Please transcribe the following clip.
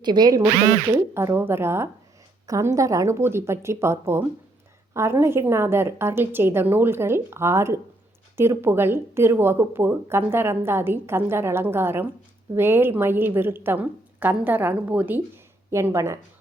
வேல் முருகனுக்கு அரோகரா. கந்தர் அனுபூதி பற்றி பார்ப்போம். அருணகிரிநாதர் அருளி செய்த நூல்கள் 6. திருப்புகழ், திருவகுப்பு, கந்தர் அந்தாதி, கந்தர் அலங்காரம், வேல் மயில் விருத்தம், கந்தர் அனுபூதி என்பன.